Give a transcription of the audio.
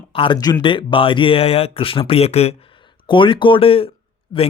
അർജുന്റെ ഭാര്യയായ കൃഷ്ണപ്രിയക്ക് കോഴിക്കോട്.